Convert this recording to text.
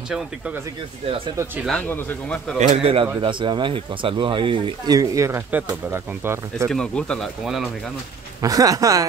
Un TikTok así que es el acento chilango, no sé cómo es, pero es el de la Ciudad de México. Saludos ahí y respeto, ¿verdad? Con todo respeto. Es que nos gusta cómo hablan los mexicanos.